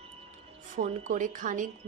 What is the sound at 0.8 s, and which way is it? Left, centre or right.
Speech, right.